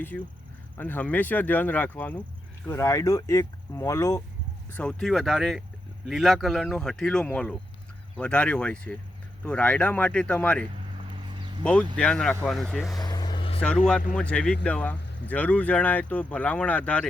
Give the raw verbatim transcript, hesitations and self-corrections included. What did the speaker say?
અને હંમેશા ધ્યાન રાખવાનું કે રાયડો એક મોલો સૌથી વધારે લીલા કલરનો હઠીલો મોલો વધારે હોય છે, તો રાયડા માટે તમારે બહુ જ ધ્યાન રાખવાનું છે. શરૂઆતમાં જૈવિક દવા, જરૂર જણાય તો ભલામણ આધારે.